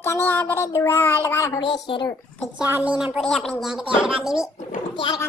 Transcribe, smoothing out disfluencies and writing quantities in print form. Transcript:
کہندے آ ویرے دوآ ورلڈ وار ہو گیا شروع، تے چارلی نے پوری اپنی گینگ تیار کر لئی وی تیار کر۔